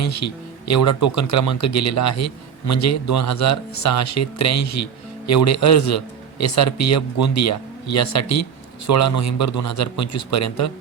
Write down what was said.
एवढा टोकन क्रमांक गेलेला आहे. म्हणजे 2683 एवढे अर्ज SRPF Gondia यासाठी 16 नोव्हेंबर 2025पर्यंत.